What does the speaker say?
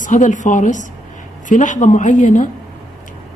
هذا الفارس في لحظة معينة.